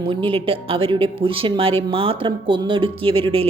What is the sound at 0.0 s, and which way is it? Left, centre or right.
Speech, centre.